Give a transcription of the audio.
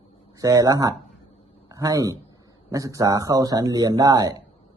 แชร์รหัส ให้ นักศึกษาเข้าชั้นเรียนได้